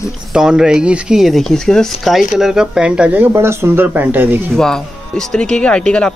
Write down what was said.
Tone रहेगी इसकी। ये देखिए इसके साथ स्काई कलर का पैंट आ जाएगा, बड़ा सुंदर पैंट है देखिए। वाह, इस तरीके के आर्टिकल।